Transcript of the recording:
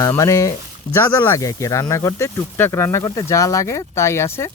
মানে যা যা লাগে আর কি রান্না করতে, টুকটাক রান্না করতে যা লাগে তাই আছে।